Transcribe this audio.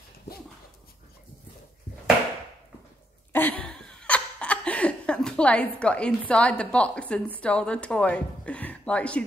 Blaze got inside the box and stole the toy. Like she